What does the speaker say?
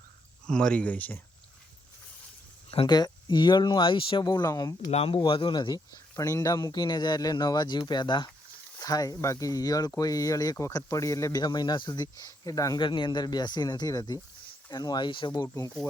મરી ગઈ છે. કારણ કે ઈયળનું આયુષ્ય બહુ લાંબુ હોતું નથી, પણ ઈંડા મૂકીને જાય એટલે નવા જીવ પેદા થાય. બાકી ઈયળ, કોઈ ઈયળ એક વખત પડી એટલે 2 મહિના સુધી એ ડાંગરની અંદર બેસી નથી રહેતી. એનું આયુષ્ય બહુ ટૂંકું.